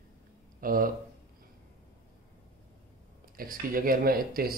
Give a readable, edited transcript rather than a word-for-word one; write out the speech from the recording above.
X की जगह मैं इतने।